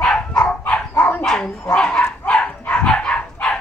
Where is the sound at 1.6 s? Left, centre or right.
Centre.